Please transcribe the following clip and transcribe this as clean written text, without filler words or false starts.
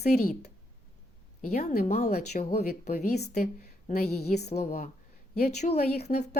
Сиріт. Я не мала чого відповісти на її слова. Я чула їх не вперше.